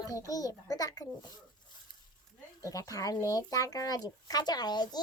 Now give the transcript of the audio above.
되게 예쁘다. 근데 내가 다음에 따가가지고 가져가야지.